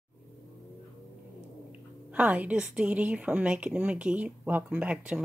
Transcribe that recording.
Hi, this is Dee Dee from Making It McGee. Welcome back to